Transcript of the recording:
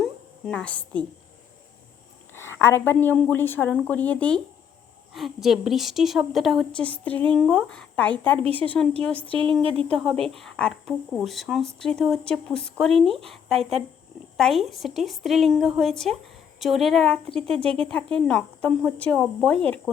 নাস্তি। আর একবার নিয়মগুলি স্মরণ করিয়ে দিই যে বৃষ্টি শব্দটা হচ্ছে স্ত্রীলিঙ্গ, তাই তার বিশেষণটিও স্ত্রীলিঙ্গে দিতে হবে। আর পুকুর সংস্কৃত হচ্ছে পুষ্করিণী, তাই সেটি স্ত্রীলিঙ্গ হয়েছে। চোরেরা রাত্রিতে জেগে থাকে, নক্তম হচ্ছে অব্যয়, এর।